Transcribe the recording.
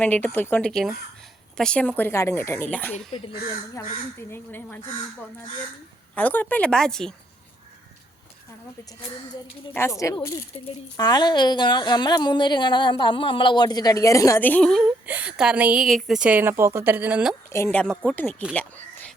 വേണ്ടിയിട്ട് പോയിക്കൊണ്ടിരിക്കുകയാണ്. പക്ഷേ നമുക്കൊരു കാർഡും കിട്ടണില്ല. അത് കുഴപ്പമില്ല ബാജി. ലാസ്റ്റ് ആള് നമ്മളെ മൂന്നുപേരും കാണാതെ അമ്മ നമ്മളെ ഓടിച്ചിട്ട് അടിക്കായിരുന്നു മതി. കാരണം ഈ ചെയ്യുന്ന പോക്കത്തരത്തിനൊന്നും എന്റെ അമ്മ കൂട്ട് നിൽക്കില്ല.